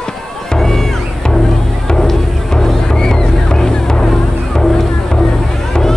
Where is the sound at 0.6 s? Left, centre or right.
Centre.